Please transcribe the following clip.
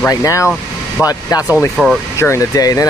right now, but that's only for during the day. And then